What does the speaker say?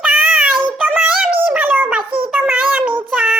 তাই তোমায় আমি ভালোবাসি, তোমায় আমি চাই।